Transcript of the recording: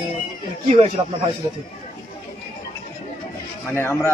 কি হয়েছিল আপনার ভাইয়ের সাথে ঠিক? মানে আমরা।